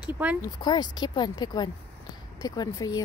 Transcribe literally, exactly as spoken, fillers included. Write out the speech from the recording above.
Keep one? Of course, keep one. Pick one. Pick one for you.